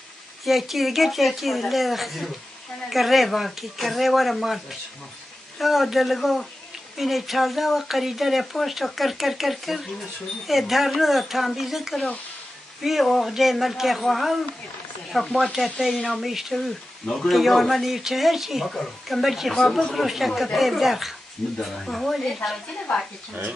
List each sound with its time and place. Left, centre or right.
0.5 s speech: centre
16.3 s speech: centre
17.0 s speech: centre
22.9 s a woman's voice: centre